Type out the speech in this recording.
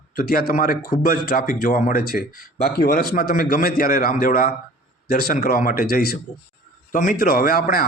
તો ત્યાં તમારે ખૂબ જ ટ્રાફિક જોવા મળે છે. બાકી વર્ષમાં તમે ગમે ત્યારે રામદેવરા દર્શન કરવા માટે જઈ શકો. તો મિત્રો, હવે આપણે